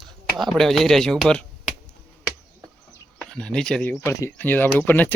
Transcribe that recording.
આપણે જઈ રહ્યા છીએ ઉપર અને નીચેથી ઉપરથી. અહીંયા તો આપણે ઉપર નથી.